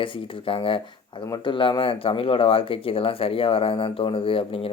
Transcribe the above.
பேசிக்கிட்டு இருக்காங்க. அது மட்டும் இல்லாமல் தமிழோட வாழ்க்கைக்கு இதெல்லாம் சரியாக வராதுன்னு தான் தோணுது அப்படிங்கிற.